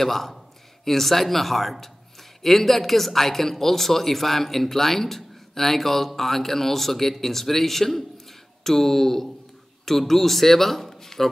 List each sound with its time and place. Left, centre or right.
0.0 s speech: centre